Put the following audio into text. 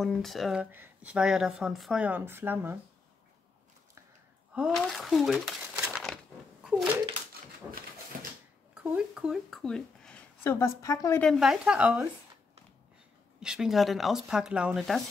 Und ich war ja davon Feuer und Flamme. Oh, cool. Cool. Cool, cool, cool. So, was packen wir denn weiter aus? Ich bin gerade in Auspacklaune. Das